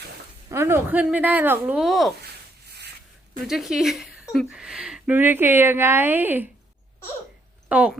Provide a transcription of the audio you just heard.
แล้วหนูขึ้นไม่ได้หรอกลูก หนูจะขี่ยังไง ตก